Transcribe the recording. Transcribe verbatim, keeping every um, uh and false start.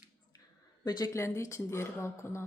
Böceklendiği için diğeri balkona.